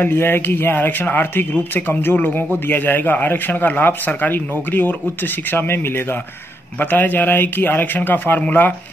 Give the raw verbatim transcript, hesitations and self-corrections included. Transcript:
लिया है कि यह आरक्षण आर्थिक रूप से कमजोर लोगों को दिया जाएगा। आरक्षण का लाभ सरकारी नौकरी और उच्च शिक्षा में मिलेगा। बताया जा रहा है कि आरक्षण का फार्मूला।